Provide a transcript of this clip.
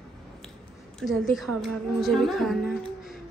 जल्दी खाओ भाभी, मुझे भी खाना है।